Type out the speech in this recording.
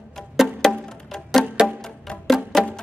(no speech)